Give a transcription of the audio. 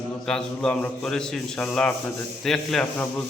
কাজগুলো আমরা করেছি ইনশাল্লাহ আপনাদের দেখলে আপনারা বুঝবেন।